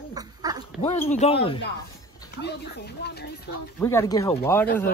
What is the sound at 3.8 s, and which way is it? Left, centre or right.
Speech, centre.